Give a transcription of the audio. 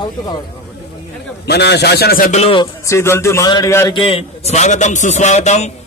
మన శాసనసభ్యులు శ్రీ దొంతి మాధవరెడ్డి గారికి స్వాగతం, సుస్వాగతం.